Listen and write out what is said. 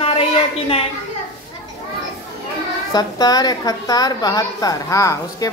आ रही है कि नहीं? 70, 71, 72। हाँ, उसके।